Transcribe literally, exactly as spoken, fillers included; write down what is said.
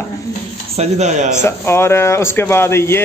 सजदा यार। और उसके बाद ये।